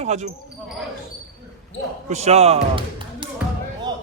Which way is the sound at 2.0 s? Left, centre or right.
Right.